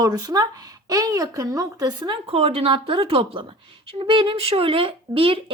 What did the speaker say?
Doğrusuna en yakın noktasının koordinatları toplamı. Şimdi benim şöyle 1.